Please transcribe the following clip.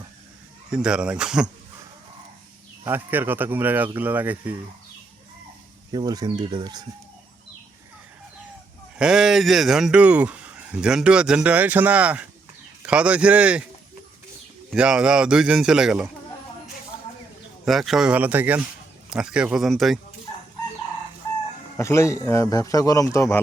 চিন্তা করা লাগবো। আজকের কথা কুমড়া গাছগুলো লাগাইছি, কে বলছেন দুইটা ধরছে। এই যে ঝন্টু, ঝন্টু আর ঝন্টু, এই শোনা, খাওয়া দাওয়া হয়েছে রে? যাও যাও, দুইজন চলে গেল। যাক, সবাই ভালো থাকেন, আজকে পর্যন্তই। আসলে ব্যবসা গরম তো ভালো।